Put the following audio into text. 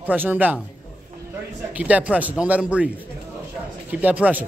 Pressure him down. Keep that pressure. Don't let him breathe. Keep that pressure.